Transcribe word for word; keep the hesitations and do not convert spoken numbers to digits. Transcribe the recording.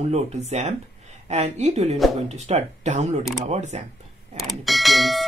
Download XAMPP, and it will you know going to start downloading our XAMPP, and you can clearly see.